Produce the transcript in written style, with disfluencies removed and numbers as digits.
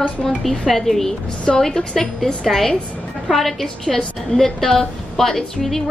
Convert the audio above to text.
Won't be feathery. So it looks like this, guys. The product is just little, but it's really